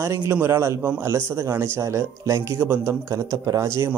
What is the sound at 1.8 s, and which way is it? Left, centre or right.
Speech, right.